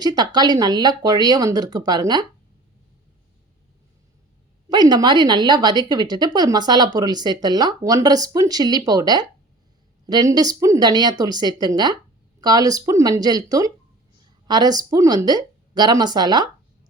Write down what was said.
தக்காளி நல்லா குழைய வந்திருக்கு பாருங்கள். இப்போ இந்த மாதிரி நல்லா வதக்கி விட்டுட்டு இப்போ மசாலா பொருள் சேர்த்துடலாம். 1.5 spoon chilli powder, 2 spoon தனியாத்தூள் சேர்த்துங்க. 1/4 ஸ்பூன் மஞ்சள் தூள், 1/2 ஸ்பூன் வந்து கரம் மசாலா.